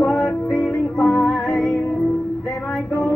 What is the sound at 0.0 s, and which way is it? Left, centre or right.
Music, centre.